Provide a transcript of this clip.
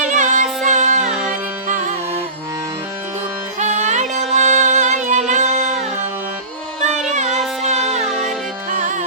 उंबऱ्यासारखा, दुःख अडवायला उंबऱ्यासारखा.